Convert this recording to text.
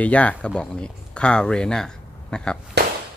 ย่ากระบอกนี้คาเรนานะครับ